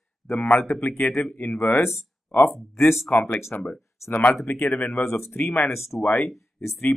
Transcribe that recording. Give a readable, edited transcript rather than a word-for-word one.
The multiplicative inverse of this complex number. So the multiplicative inverse of 3 minus 2i is 3